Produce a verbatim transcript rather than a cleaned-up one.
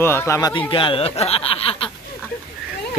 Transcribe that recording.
Selamat tinggal.